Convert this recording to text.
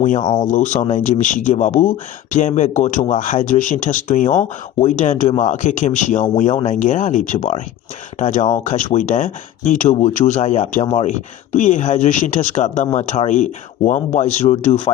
ဝင်ရောက်အောင်လုပ်ဆောင်နိုင်ခြင်းမရှိခဲ့ပါဘူး။ပြိုင်ဘက်ကောထုံက hydration test တွင်ရော weight တန်းအတွင်းမှာအခက်အခဲမရှိအောင်ဝင်ရောက်နိုင်ခဲ့တာလေးဖြစ်ပါတယ်။ဒါကြောင့် catch weight တန်းညှိထုတ်ဖို့ကြိုးစားရပြန်ပါတယ်။သူ့ရဲ့ hydration test ကသတ်မှတ်ထားတဲ့1.025